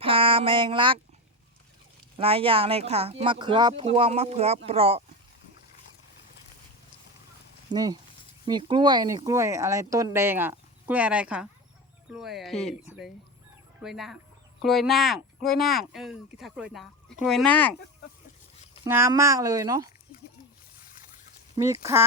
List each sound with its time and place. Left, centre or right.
0.0 s a sound: centre
2.1 s speech: centre
7.7 s speech: centre
18.9 s speech: centre
21.5 s speech: centre